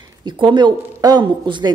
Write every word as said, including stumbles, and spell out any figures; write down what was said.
E como eu amo os